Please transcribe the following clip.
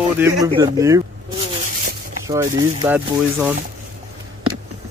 In with the new. Try these bad boys on.